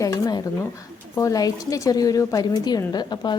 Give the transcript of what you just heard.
ടൈമായിരുന്നു. അപ്പോൾ ലൈറ്റിന്റെ ചെറിയൊരു പരിമിതിയുണ്ട്. അപ്പോൾ.